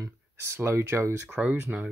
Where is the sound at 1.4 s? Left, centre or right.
Centre.